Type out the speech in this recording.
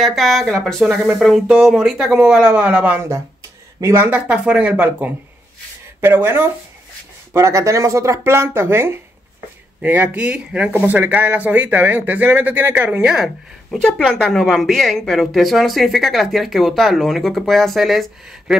Acá, que la persona que me preguntó, Morita, ¿cómo va la banda? Mi banda está fuera en el balcón. Pero bueno, por acá tenemos otras plantas, ¿ven? Ven aquí, miren cómo se le caen las hojitas, ¿ven? Usted simplemente tiene que arruñar. Muchas plantas no van bien, pero usted eso no significa que las tienes que botar. Lo único que puedes hacer es